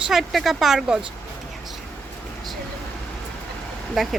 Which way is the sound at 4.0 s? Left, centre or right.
Centre.